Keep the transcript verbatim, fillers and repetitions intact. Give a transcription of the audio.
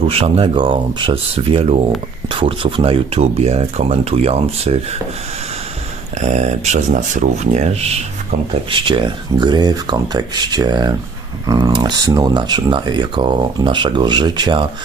Poruszanego przez wielu twórców na YouTubie, komentujących, e, przez nas również w kontekście gry, w kontekście mm, snu nasz, na, jako naszego życia.